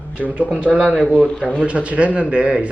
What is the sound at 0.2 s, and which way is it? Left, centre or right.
Speech, right.